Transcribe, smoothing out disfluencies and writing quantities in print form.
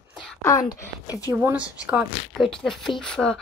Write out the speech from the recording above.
And if you want to subscribe, go to the FIFA.